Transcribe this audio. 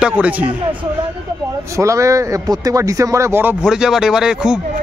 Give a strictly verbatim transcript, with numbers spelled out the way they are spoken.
করেছি। সোলামে প্রত্যেকবার ডিসেম্বরে বরফ ভরে যায়, বাট এবারে খুব।